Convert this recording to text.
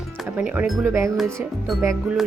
মানে অনেকগুলো ব্যাগ হয়েছে, তো ব্যাগগুলো।